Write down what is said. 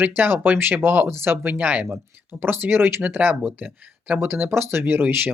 Життя, а потім ще й Бога за це обвиняємо. Ну просто віруючим не треба бути. Треба бути не просто віруючим.